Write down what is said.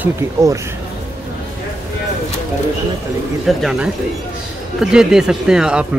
की ओर। इधर जाना है। तो ये दे सकते हैं आप।